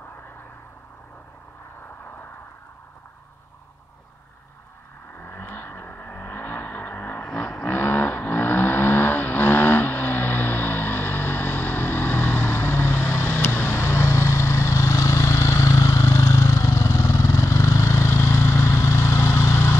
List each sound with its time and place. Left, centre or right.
5.1 s vehicle: left
7.2 s vehicle: centre
7.6 s vehicle: left